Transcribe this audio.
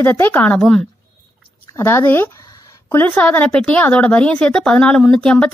வீதத்தை காணவும். அதாவது குளிர்சாதன பெட்டியும் அதோட வரியும் சேர்த்து 14,352.